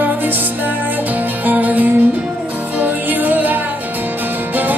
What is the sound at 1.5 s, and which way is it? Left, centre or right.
Music, right.